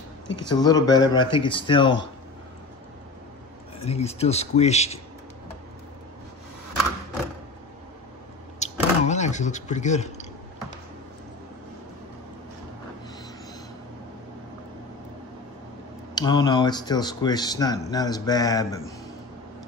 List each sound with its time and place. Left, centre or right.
0.5 s speech: centre
3.8 s speech: centre
8.5 s a sound: centre
16.2 s speech: centre